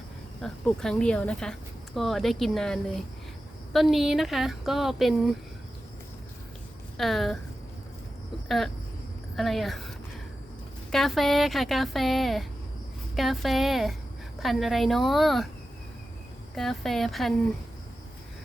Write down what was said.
ปลูกครั้งเดียวนะคะ ก็ได้กินนานเลย ต้นนี้นะคะก็เป็น อะไรอะ กาแฟค่ะกาแฟ กาแฟ พันธุ์อะไรเนาะ กาแฟพันธุ์